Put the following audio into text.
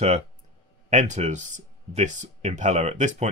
Enters this impeller at this point.